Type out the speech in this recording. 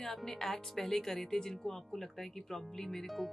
आपने एक्ट्स पहले करे थे जिनको आपको लगता है कि प्रॉब्ली मेरे को।